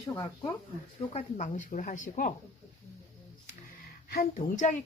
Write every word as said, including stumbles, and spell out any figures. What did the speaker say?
하셔갖고 똑같은 방식으로 하시고 한 동작이.